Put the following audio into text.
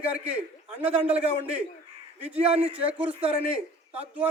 గారికి అండదండలుగా ఉండి విజయాన్ని చేకూరుస్తారని తద్వారా.